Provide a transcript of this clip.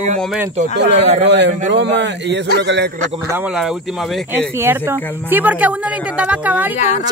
Un momento, todo lo agarró de broma y eso es lo que le recomendamos la última vez que Es cierto. Se calmara. Sí, porque uno lo intentaba acabar y con un